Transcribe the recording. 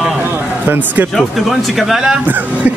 فنسكيبه. شفت جون شيكابالا؟